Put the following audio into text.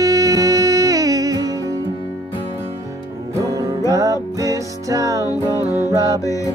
I'm gonna rob this town, gonna rob it.